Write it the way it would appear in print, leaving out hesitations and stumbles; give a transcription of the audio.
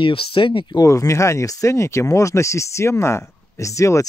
В Сценике, в Мегане и в Сценике можно системно сделать.